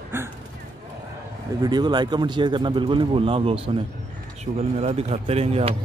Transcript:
Video को like comment share करना बिल्कुल नहीं भूलना आप दोस्तों ने। शुगल मेला दिखाते रहेंगे आपको।